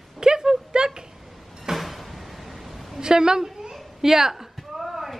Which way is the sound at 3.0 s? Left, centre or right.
Right.